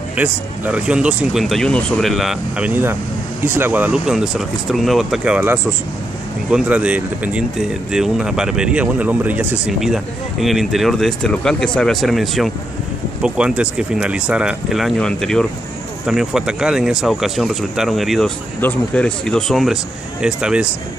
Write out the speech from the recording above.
Es la región 251 sobre la avenida Isla Guadalupe, donde se registró un nuevo ataque a balazos en contra del dependiente de una barbería. Bueno, el hombre yace sin vida en el interior de este local, que sabe hacer mención poco antes que finalizara el año anterior. También fue atacada. En esa ocasión resultaron heridos dos mujeres y dos hombres. Esta vez